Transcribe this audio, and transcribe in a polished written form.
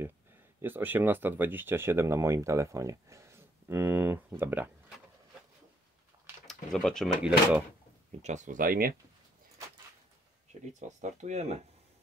Jest 18:27 na moim telefonie. Dobra. Zobaczymy, ile to mi czasu zajmie. Czyli co, startujemy.